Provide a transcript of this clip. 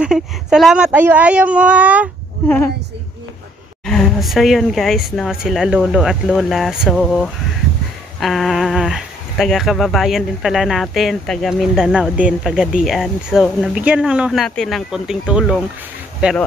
Salamat, ayo-ayo mo ah. So yun guys, no, sila lolo at lola. So taga kababayan din pala natin, taga Mindanao din, Pagadian. So nabigyan lang no natin ng konting tulong, pero